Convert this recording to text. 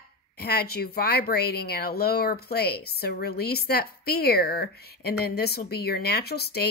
had you vibrating at a lower place. So release that fear, and then this will be your natural state.